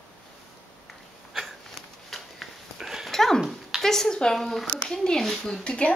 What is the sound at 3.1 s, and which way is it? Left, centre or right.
Dog, centre.